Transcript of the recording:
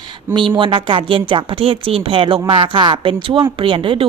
มีมวลอากาศเย็นจากประเทศจีนแผ่ลงมาค่ะ เป็นช่วงเปลี่ยนฤดู